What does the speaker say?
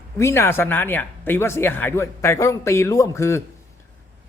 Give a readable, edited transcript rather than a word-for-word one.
วินาศนะเนี่ยตีว่าเสียหายด้วย แต่ก็ต้องตีร่วมคือ